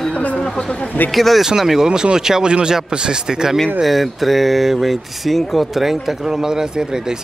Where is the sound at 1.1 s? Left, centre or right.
Centre.